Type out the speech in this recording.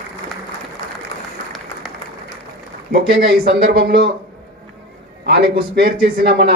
ముఖ్యంగా ఈ సందర్భంలో ఆయనకు స్పేర్ చేసిన మన